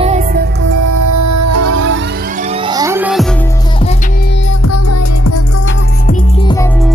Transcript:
سقى أمل تألق وارتقى مثل.